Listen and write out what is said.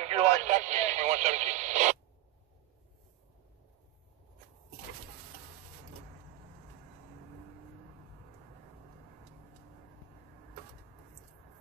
Utilize taxi 2117.